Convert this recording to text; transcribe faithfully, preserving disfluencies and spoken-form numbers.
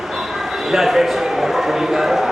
జిల్లా అధ్యక్షుడు మోటు మురళి గారు.